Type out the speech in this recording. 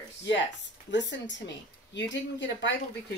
Yes, listen to me. You didn't get a Bible because